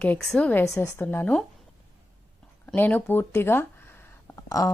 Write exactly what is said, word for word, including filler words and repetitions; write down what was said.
Cakes వేసేస్తున్నాను. నేను పూర్తిగా.